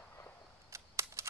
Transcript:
(no speech)